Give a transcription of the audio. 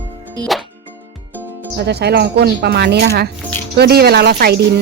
เราจะใช้รองก้นประมาณนี้นะคะ เพื่อที่เวลาเราใส่ดิน